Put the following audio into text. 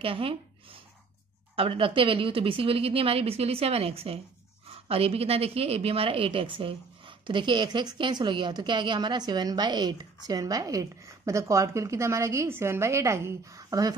क्या है, अब रखते वैल्यू, तो BC की वैल्यू कितनी है हमारी, BC की वैल्यू 7x है और ए बी कितना देखिए, ए बी हमारा 8x है। तो देखिए x x cancel हो गया, तो क्या आ गया हमारा 7/8, 7/8, मतलब कॉट की वैल्यू कितना हमारा आ गई 7/8 आ गई। अब हमें।